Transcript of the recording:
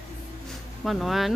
Mà nó.